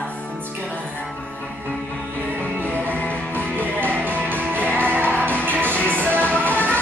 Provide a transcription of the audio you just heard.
Nothing's gonna happen. Yeah. 'Cause she's so.